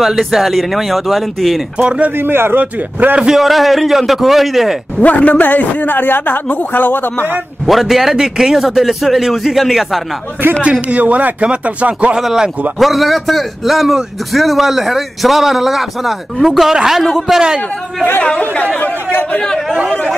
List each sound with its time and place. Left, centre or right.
0.0 s a man's voice: centre
1.8 s speech: right
2.1 s a man's voice: right
2.6 s speech: right
3.2 s a man's voice: centre
5.0 s a man's voice: left
7.6 s a man's voice: centre
10.6 s speech: right
12.2 s a man's voice: centre
18.2 s speech: left